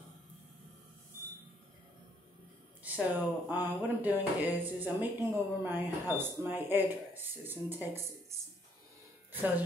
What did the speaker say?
So what I'm doing is I'm making over my house. My address is in Texas. So